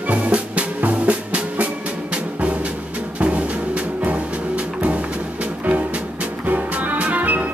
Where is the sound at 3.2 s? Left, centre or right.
Right.